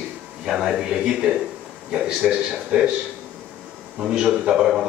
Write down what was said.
Για να επιλεγείτε για τις θέσεις αυτές, νομίζω ότι τα πράγματα